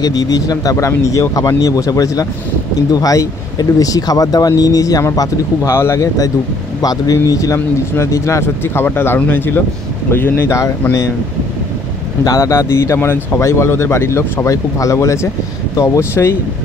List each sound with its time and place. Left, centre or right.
0.0 s speech: left
5.7 s speech: left
6.8 s speech: left
12.3 s speech: left